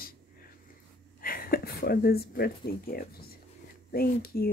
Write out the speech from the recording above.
For this birthday gift. Thank you.